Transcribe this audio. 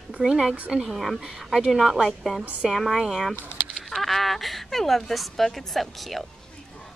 Green eggs and ham. I do not like them. Sam I am. I love this book. It's so cute.